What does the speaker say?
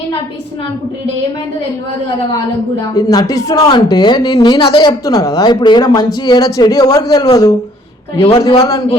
నటిస్తున్నా అనుకుంటారు, ఈడ ఏమైందో తెలియదు కదా వాళ్ళకు కూడా. ఇది నటిస్తున్నావు అంటే నేను అదే చెప్తున్నా కదా, ఇప్పుడు ఏడ మంచి ఏడ చెడు ఎవరికి తెలియదు, ఎవరిది వాళ్ళు అనుకుంటారు.